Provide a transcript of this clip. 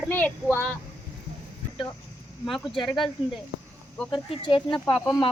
ఎక్కువ. మాకు జరగాల్సిందే. ఒకరికి చేసిన పాపం.